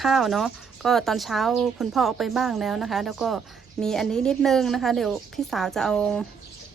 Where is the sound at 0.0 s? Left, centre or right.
Centre.